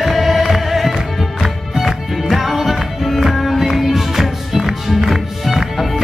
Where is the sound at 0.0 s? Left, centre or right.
Centre.